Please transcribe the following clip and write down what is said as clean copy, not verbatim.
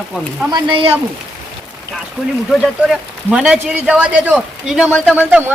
અમાર નહીં આવું. કાસકોલી મૂઠો જતો રે, મને ચીરી જવા દેજો. ઈને મળતા મળતા.